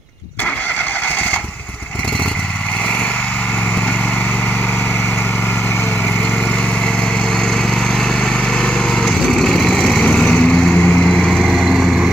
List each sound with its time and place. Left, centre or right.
8.6 s lawn mower: centre
10.0 s lawn mower: centre
11.1 s vehicle: centre